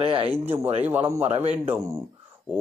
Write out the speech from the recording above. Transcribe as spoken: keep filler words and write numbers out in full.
ஐந்து முறை வலம் வர வேண்டும்.